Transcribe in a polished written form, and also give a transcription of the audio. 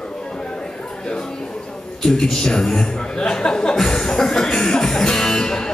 Do a good show, yeah?